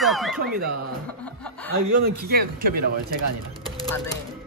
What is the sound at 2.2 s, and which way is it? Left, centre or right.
Speech, right.